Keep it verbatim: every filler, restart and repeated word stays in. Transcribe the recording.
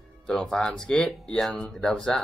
Tolong faham sikit yang dah besar.